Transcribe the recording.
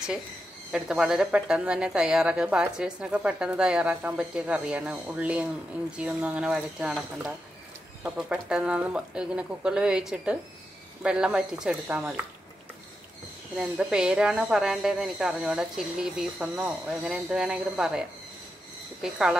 എടുത്ത് വളരെ പെട്ടെന്ന് തന്നെ തയ്യാറാക്കുക. ബാച്ചിലേഴ്സിനൊക്കെ പെട്ടെന്ന് തയ്യാറാക്കാൻ പറ്റിയ കറിയാണ്. ഉള്ളിയും ഇഞ്ചിയൊന്നും അങ്ങനെ വഴറ്റി നടക്കണ്ട. അപ്പോൾ പെട്ടെന്ന് ഇങ്ങനെ കുക്കറിൽ വേവിച്ചിട്ട് വെള്ളം വറ്റിച്ചെടുത്താൽ മതി. പിന്നെ എന്ത് പേരാണ് പറയേണ്ടതെന്ന് എനിക്ക് അറിഞ്ഞൂടാ. ചില്ലി ബീഫെന്നോ എങ്ങനെ എന്ത് വേണമെങ്കിലും പറയാം. ഇപ്പോൾ ഈ കളർ.